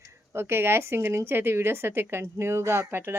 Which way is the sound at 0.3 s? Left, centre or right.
Right.